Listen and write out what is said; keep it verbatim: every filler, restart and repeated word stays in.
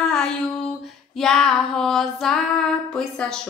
E a rosa, pois se achou.